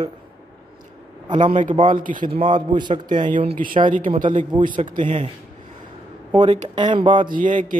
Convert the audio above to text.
अल्लामा इकबाल की खिदमात पूछ सकते हैं या उनकी शायरी के मुतल्लिक पूछ सकते हैं। और एक अहम बात यह है कि।